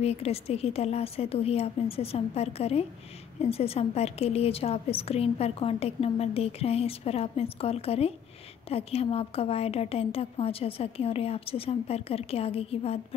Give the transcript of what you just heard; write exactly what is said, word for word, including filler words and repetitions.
एक रिश्ते की तलाश है तो ही आप इनसे संपर्क करें। इनसे संपर्क के लिए जो आप स्क्रीन पर कॉन्टैक्ट नंबर देख रहे हैं, इस पर आप मिस कॉल करें ताकि हम आपका बायोडाटा इन तक पहुंचा सकें और ये आपसे संपर्क करके आगे की बात।